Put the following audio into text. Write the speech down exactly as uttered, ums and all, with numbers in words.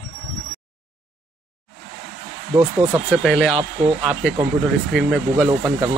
दोस्तों, सबसे पहले आपको आपके कंप्यूटर स्क्रीन में गूगल ओपन करना।